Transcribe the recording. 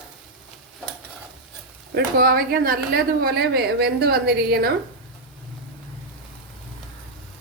ഇപ്പോൾ കോവയ്ക്ക നല്ലതുപോലെ വെന്ത് വന്നിരിക്കണം.